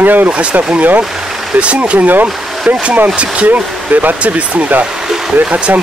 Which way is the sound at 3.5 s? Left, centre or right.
Right.